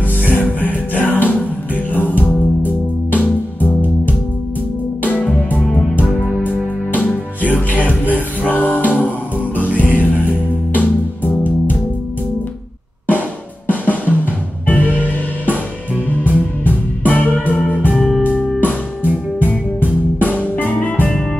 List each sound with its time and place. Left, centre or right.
0.3 s music: left
6.4 s music: left
13.7 s drum: left
16.3 s music: left
17.9 s music: centre
19.4 s music: left